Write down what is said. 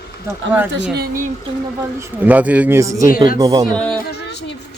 A my też nie impregnowaliśmy. Nawet nie jest zaimpregnowane. Nie zdążyliśmy, nie.